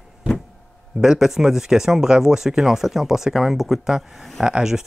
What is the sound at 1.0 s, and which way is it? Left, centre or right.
A man's voice, centre.